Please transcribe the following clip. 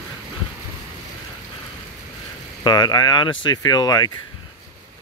But I honestly feel like